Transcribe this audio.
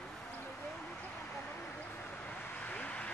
Me llevo muchos pantalones de esos.